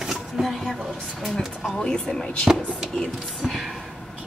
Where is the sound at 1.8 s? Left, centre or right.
Left.